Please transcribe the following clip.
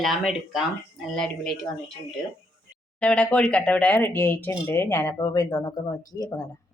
എല്ലാം എടുക്കാം. നല്ല അടിപൊളിയായിട്ട് വന്നിട്ടുണ്ട്. ഇവിടെ കോഴിക്കട്ട ഇവിടെ റെഡി ആയിട്ടുണ്ട്. ഞാനപ്പോൾ വെന്തോന്നൊക്കെ നോക്കി. അപ്പോൾ കണ്ടോ.